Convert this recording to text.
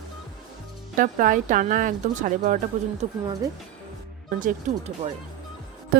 এটা প্রায় টানা একদম 12:30 পর্যন্ত ঘুমাবে, মাঝে একটু উঠে পড়ে। তো।